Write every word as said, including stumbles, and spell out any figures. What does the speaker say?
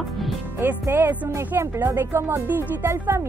Este es un ejemplo de cómo Digital Family.